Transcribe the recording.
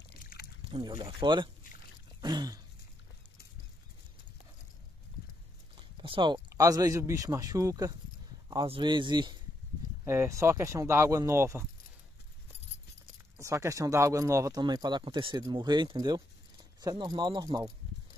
Vamos jogar fora. Pessoal, às vezes o bicho machuca, às vezes é só a questão da água nova. Só a questão da água nova também pode acontecer de morrer, entendeu? Isso é normal, normal.